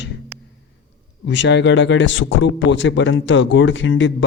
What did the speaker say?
विशाळगडाकडे सुखरूप पोचेपर्यंत घोडखिंडीत.